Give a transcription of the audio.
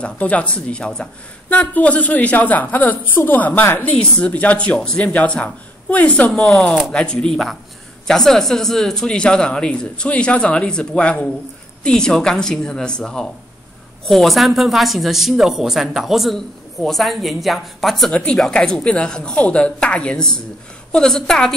长，都叫次级消长。那如果是初级消长，它的速度很慢，历时比较久，时间比较长。为什么？来举例吧。假设这个是初级消长的例子，初级消长的例子不外乎地球刚形成的时候，火山喷发形成新的火山岛，或是火山岩浆把整个地表盖住，变成很厚的大岩石，或者是大地。